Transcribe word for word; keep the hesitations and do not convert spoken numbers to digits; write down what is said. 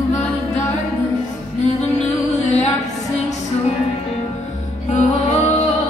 By the darkness, never knew that I could sing so low.